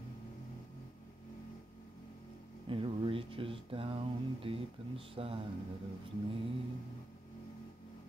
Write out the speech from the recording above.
It reaches down deep inside of me.